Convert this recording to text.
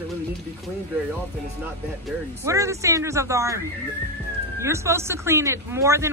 Really need to be cleaned very often. It's not that dirty. So. What are the standards of the Army? You're supposed to clean it more than